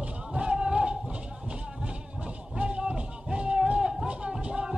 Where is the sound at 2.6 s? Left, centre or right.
Right.